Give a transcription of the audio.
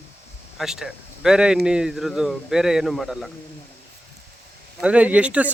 ಅಷ್ಟೇ, ಬೇರೆ ಇನ್ನು ಇದ್ರದ್ದು ಬೇರೆ ಏನು ಮಾಡಲ್ಲ. ಅಂದರೆ ಎಷ್ಟು?